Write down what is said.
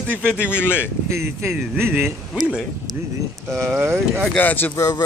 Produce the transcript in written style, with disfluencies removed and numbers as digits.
50-50, we lit. 50-50, we lit. We lit. All right, I got you, bro.